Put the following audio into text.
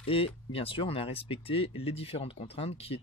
Et bien sûr, on a respecté les différentes contraintes qui